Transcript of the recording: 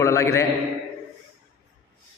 ಕೊಳ್ಳಲಾಗಿದೆ.